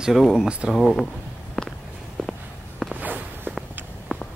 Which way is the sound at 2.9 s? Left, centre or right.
Right.